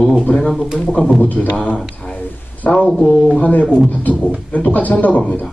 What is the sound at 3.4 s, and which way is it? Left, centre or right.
A man's voice, left.